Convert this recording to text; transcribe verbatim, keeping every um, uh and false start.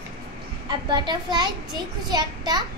আর butterfly যে খুশি একটা।